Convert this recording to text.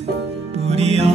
우리.